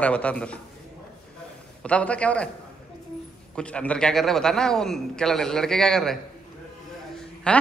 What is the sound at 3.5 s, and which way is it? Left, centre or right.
A man's voice, centre.